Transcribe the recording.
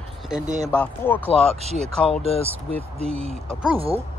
And then by 4 o'clock, she had called us with the approval.